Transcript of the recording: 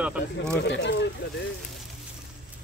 Okay.